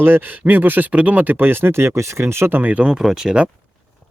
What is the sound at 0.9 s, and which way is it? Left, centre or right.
Speech, right.